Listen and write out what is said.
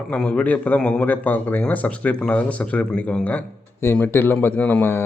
நம்ம வீடியோ இப்போ தான் முத முறையாக பார்க்குறீங்கன்னா சப்ஸ்கிரைப் பண்ணாதவங்க சப்ஸ்கிரைப் பண்ணிக்கோங்க. இது மெட்டீரியல்லாம் பார்த்திங்கன்னா நம்ம.